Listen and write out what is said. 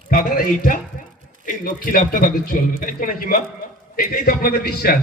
তাদের এই লক্ষ্মী লাভটা তাদের চলবে, তাই তো নাকি মা? এটাই তো আপনাদের বিশ্বাস।